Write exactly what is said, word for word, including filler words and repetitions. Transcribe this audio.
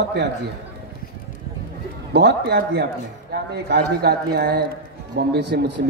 प्यार दिया, बहुत प्यार दिया आपने। यहाँ में एक आर्मी का आदमी आया है बॉम्बे से मुझसे।